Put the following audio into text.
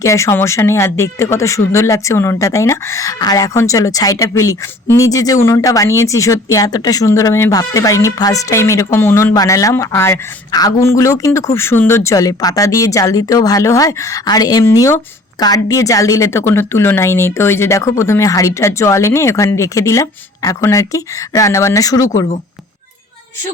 আর সমস্যা নেই। আর দেখতে কত সুন্দর লাগছে উনুনটা, তাই না? আর এখন চলো ছাইটা ফেলি। নিজে যে উনুনটা বানিয়েছি সত্যি এতটা সুন্দর আমি ভাবতে পারিনি। ফার্স্ট টাইম এরকম উনুন বানালাম। আর আগুনগুলোও কিন্তু খুব সুন্দর জ্বলে, পাতা দিয়ে জাল দিতেও ভালো হয়, আর এমনিও কাঠ দিয়ে জাল দিলে তো কোনো তুলনাই নেই। তো ওই যে দেখো প্রথমে হাঁড়িটা জল এনে ওখানে রেখে দিলাম। এখন আর কি রান্নাবান্না শুরু করব।